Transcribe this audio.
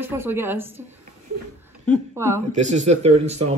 Special guest. Wow. This is the third installment.